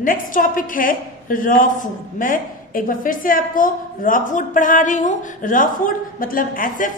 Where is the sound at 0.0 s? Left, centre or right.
Left.